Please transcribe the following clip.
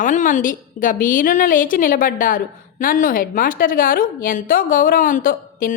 మంది గభీలున లేచి నిలబడ్డారు. నన్ను హెడ్ మాస్టర్ గారు ఎంతో గౌరవంతో.